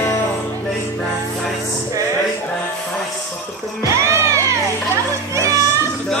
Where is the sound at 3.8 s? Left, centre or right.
Right.